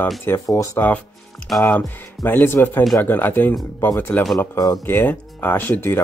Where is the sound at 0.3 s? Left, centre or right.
Left.